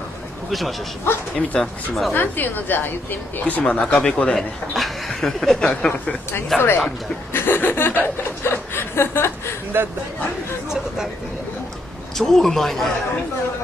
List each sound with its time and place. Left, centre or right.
0.5 s speech: centre
1.1 s speech: left
1.6 s speech: centre
2.1 s a woman's voice: left
3.6 s speech: centre
4.3 s speech: centre
6.5 s speech: centre
7.3 s chuckle: left
9.7 s speech: right
12.2 s speech: centre